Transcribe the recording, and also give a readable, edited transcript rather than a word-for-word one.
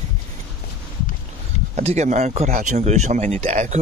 Hát igen, mert karácsonykor is amennyit.